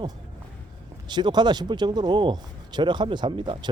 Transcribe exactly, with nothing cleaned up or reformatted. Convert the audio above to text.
지독하다 싶을 정도로 절약하며 삽니다.